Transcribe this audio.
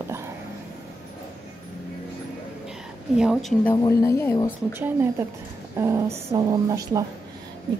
Я очень довольна. Я его случайно, этот салон нашла.